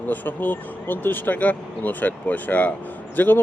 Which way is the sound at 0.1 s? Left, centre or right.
Left.